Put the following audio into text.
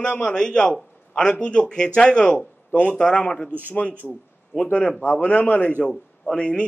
ભાવનામાં લઈ જાઉં અને તું જો ખેંચાઈ ગયો તો હું તારા માટે દુશ્મન છું. હું તને ભાવનામાં લઈ જાઉં અને એની